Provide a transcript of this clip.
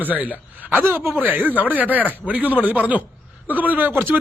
മനസ്സിലായില്ല. അത് അപ്പം പറയാ, ഇത് നമ്മുടെ ചേട്ടാ മേടിക്കൊന്നും പറഞ്ഞു, നീ പറഞ്ഞു എന്നൊക്കെ പറയുമ്പോ കുറച്ച്.